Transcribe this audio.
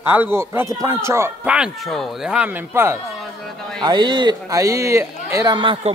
Algo, espérate, Pancho, Pancho, déjame en paz. Ahí era más como.